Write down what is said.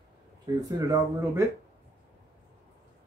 To thin it out a little bit.